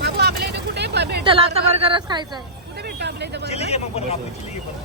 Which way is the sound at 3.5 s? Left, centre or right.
Left.